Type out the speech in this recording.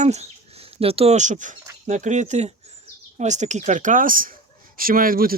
Для того, щоб накрити ось такий каркас, що має бути.